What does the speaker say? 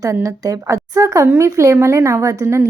ಅನ್ನುತ್ತೆ. ಅದು ಸೊ ಕಮ್ಮಿ ಫ್ಲೇಮಲ್ಲೇ ನಾವು ಅದನ್ನು.